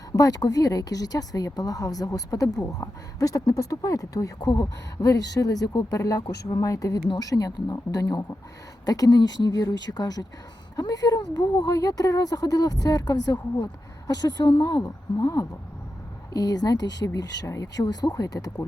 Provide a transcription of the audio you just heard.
Батько віри, який життя своє полагав за Господа Бога. Ви ж так не поступаєте, то якого ви рішили, з якого переляку, що ви маєте відношення до нього. Так і нинішні віруючі кажуть: а ми віримо в Бога, я три рази ходила в церкву за год. А що, цього мало? Мало. І знаєте, ще більше, якщо ви слухаєте таку